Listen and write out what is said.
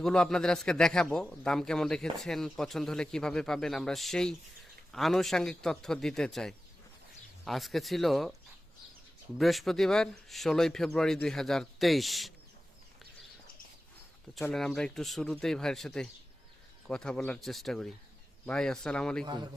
এগুলো আপনাদের আজকে দেখাবো, দাম কেমন রেখেছেন, পছন্দ হলে কিভাবে পাবেন, আমরা সেই আনুষঙ্গিক তথ্য দিতে চাই। আজকে ছিল বৃহস্পতিবার 16ই ফেব্রুয়ারি 2023। তো চলেন আমরা একটু শুরুতেই ভাইয়ের সাথে কথা বলার চেষ্টা করি। ভাই আসসালামু আলাইকুম।